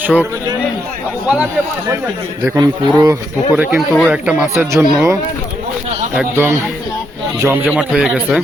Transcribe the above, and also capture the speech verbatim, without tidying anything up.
দর্শক দেখুন, পুরো পুকুরে কিন্তু একটা মাছের জন্য একদম জমজমাট হয়ে গেছে।